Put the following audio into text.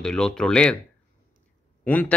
Del otro LED. Un